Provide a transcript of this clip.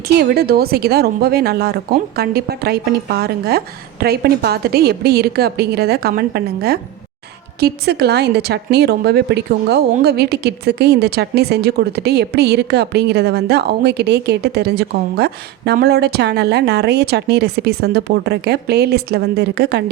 இட்லியை விட தோசைக்கு தான் ரொம்பவே நல்லாயிருக்கும். கண்டிப்பாக ட்ரை பண்ணி பாருங்கள். ட்ரை பண்ணி பார்த்துட்டு எப்படி இருக்குது அப்படிங்கிறத கமெண்ட் பண்ணுங்கள். கிட்ஸுக்கெலாம் இந்த சட்னி ரொம்பவே பிடிக்குங்க. உங்கள் வீட்டு கிட்ஸுக்கு இந்த சட்னி செஞ்சு கொடுத்துட்டு எப்படி இருக்குது அப்படிங்கிறத வந்து அவங்கக்கிட்டேயே கேட்டு தெரிஞ்சுக்கோங்க. நம்மளோட சேனலில் நிறைய சட்னி ரெசிபிஸ் வந்து போட்டிருக்கேன். ப்ளேலிஸ்ட்டில் வந்து இருக்குது.